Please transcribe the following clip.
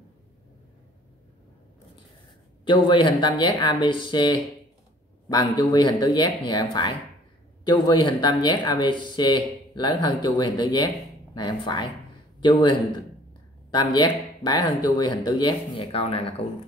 Chu vi hình tam giác ABC bằng chu vi hình tứ giác thì không phải. Chu vi hình tam giác ABC lớn hơn chu vi hình tứ giác này không phải. Chu vi hình tam giác bé hơn chu vi hình tứ giác, vậy câu này là câu.